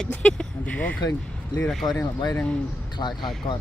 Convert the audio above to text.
ដំបូងឃើញលឺថាគាត់រៀងល្បីរៀងខ្លាចខ្លាចគាត់។